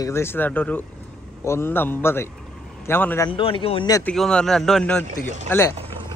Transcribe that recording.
ഏകദേശം ഒരു 1:50. ഞാൻ പറഞ്ഞു 2 മണിക്ക് മുന്നേ എത്തിക്കുമെന്ന് പറഞ്ഞാൽ 2 മണി എത്തിക്കും അല്ലേ?